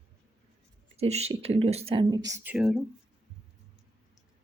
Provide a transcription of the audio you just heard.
Bir de şu şekil göstermek istiyorum.